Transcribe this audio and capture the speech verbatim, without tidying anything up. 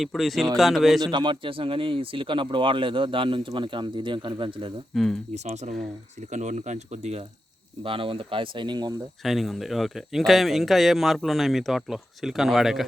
ఇప్పుడు ఈ సిలికాన్ వేసి టమాటా చేసాం కానీ ఈ సిలికాన్ అప్పుడు వాడలేదు, దాని నుంచి మనకి అంత ఇదేం కనిపించలేదు. ఈ సంవత్సరం సిలికాన్ వాడిన కాంచి కొద్దిగా బాగానే ఉంది, కాయ షైనింగ్ ఉంది. షైనింగ్ ఉంది. ఓకే, ఇంకా ఏం- ఇంకా ఏ మార్పులు ఉన్నాయి మీ తోటలో సిలికాన్ వాడాక?